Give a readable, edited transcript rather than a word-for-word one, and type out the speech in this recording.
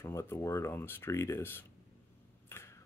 From what the word on the street is.